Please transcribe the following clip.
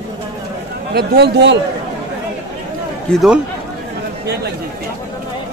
এটা দোল দোল। কি দোল?